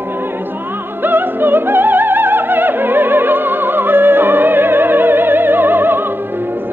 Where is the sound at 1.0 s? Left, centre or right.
Right.